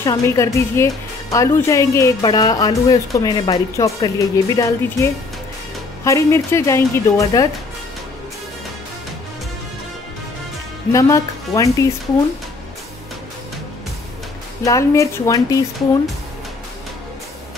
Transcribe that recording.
शामिल कर दीजिए। आलू जाएंगे, एक बड़ा आलू है उसको मैंने बारीक चॉप कर लिया, ये भी डाल दीजिए। हरी मिर्चें जाएंगी 2 अदद, नमक 1 टीस्पून, लाल मिर्च 1 टीस्पून।